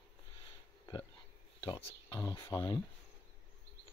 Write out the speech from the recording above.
But dots are fine.